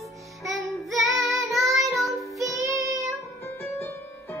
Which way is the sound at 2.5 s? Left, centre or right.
Right.